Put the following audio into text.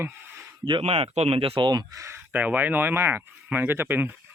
เยอะมากต้นมันจะโทรมแต่ไว้น้อยมาก มันก็จะเป็น